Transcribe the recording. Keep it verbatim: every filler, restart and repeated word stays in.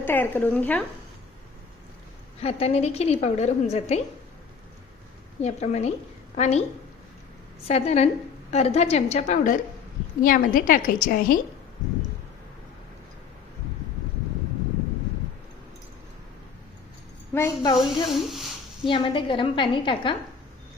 तयार करून घ्या. हाताने देखील ही पावडर होऊन जाते याप्रमाणे. आणि साधारण अर्धा चमचा पावडर यामध्ये टाकायची आहे. व एक बाउल घेऊन यामध्ये गरम पाणी टाका.